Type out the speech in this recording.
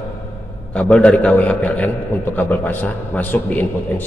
Kabel dari KWH PLN untuk kabel fasa masuk di input.